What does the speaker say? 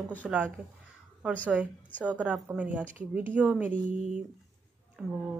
को सुला के और सोए। सो अगर आपको मेरी आज की वीडियो, मेरी वो।